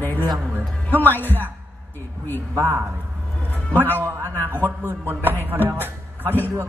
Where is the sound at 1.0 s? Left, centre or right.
Left.